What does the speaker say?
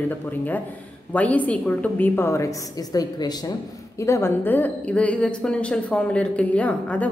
எழுத போகிறீங்க. Y is equal to b power x is the equation. இதை வந்து இது எக்ஸ்பொனென்ஷியல் ஃபார்மில் இருக்கு இல்லையா, அதை.